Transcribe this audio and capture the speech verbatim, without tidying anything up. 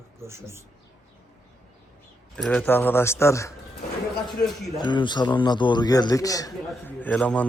Görüşürüz. Evet arkadaşlar. Düğün salonuna doğru geldik. Eleman.